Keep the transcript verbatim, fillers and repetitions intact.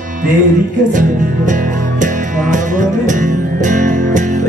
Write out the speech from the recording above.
तेरी कसम ख्वाबों में।